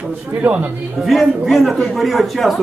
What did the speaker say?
Пільонок. Він на той період часу.